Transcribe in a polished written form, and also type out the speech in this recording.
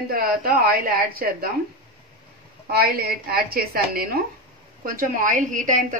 తర్వాత oil add చేద్దాం. Oil add చేశాను నేను. కొంచెం ఆయిల్ హీట్ అయిన